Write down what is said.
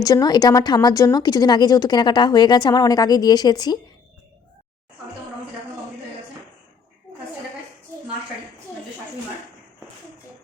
জন্য এটা আমার ঠাম্মার জন্য কিছুদিন আগে যেহেতু কেনাকাটা হয়ে গেছে আমার, অনেক আগেই দিয়ে এসেছি। সবই তো মোটামুটি দেখানো কমপ্লিট হয়ে গেছে। ফার্স্টে দেখাই মার শাড়ি, মানে শাশুড়ি মার।